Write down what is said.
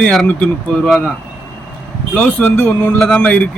230 ரூபா தான். ப்ளவுஸ் வந்து ஒன்று ஒன்றில் தான் இருக்குது.